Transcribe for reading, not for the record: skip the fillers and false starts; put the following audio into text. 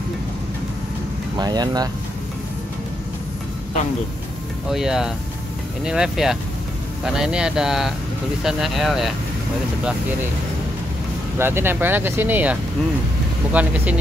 Lumayan lah. Oh iya, ini left ya. Karena ini ada tulisannya L ya, berarti sebelah kiri. Berarti nempelnya ke sini ya? Bukan ke sini.